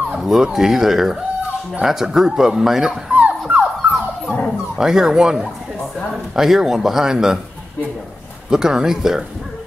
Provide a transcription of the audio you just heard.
Looky there. That's a group of them, ain't it? I hear one behind the, look underneath there.